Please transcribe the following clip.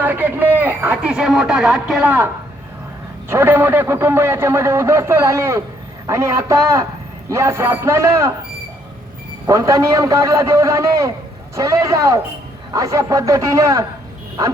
मार्केटने अतिशय मोठा घात केला. छोटे मोठे कुटुंब याच्यामध्ये उद्ध्वस्त झाली आणि आता या शासनानं कोणता नियम काढला देव जाणे, चले जाओ अशा पद्धतीनं.